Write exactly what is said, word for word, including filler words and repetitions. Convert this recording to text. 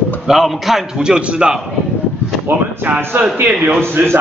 然后我们看图就知道，我们假设电流时长。